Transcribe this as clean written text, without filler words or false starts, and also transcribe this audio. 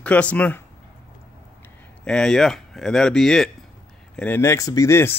Customer. And yeah, and that'll be it. And then next will be this.